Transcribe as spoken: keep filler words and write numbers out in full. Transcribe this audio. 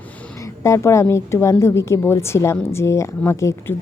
তারপর আমি একটু বান্ধবীকে বলছিলাম যে আমাকে একটু।